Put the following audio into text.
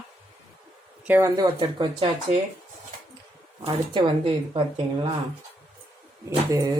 Okay, வந்து ஒருத்தருக்கு வச்சாச்சு. அடுத்து வந்து இது பார்த்தீங்களா, இது.